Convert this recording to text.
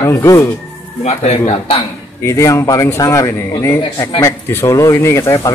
Nunggu. Belum ada yang datang. Ini yang paling sangar ini. Ini Xmax di Solo ini katanya paling.